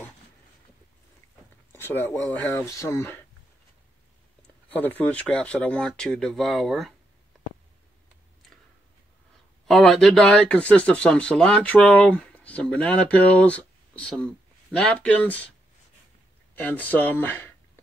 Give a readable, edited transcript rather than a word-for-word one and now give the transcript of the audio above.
So that way I have some other food scraps that I want to devour. All right, their diet consists of some cilantro, some banana peels, some napkins, and some